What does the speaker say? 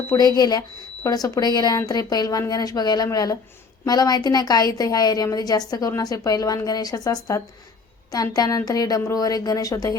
पुढे गेल्या, थोडंसं पुढे गेल्यानंतर हे पैलवान गणेश बघायला मिळालं. मला माहिती नाही काय इथं ह्या एरियामध्ये जास्त करून असे पैलवान गणेशच असतात. आणि त्यानंतर हे डमरूवर एक गणेश होतं. हे.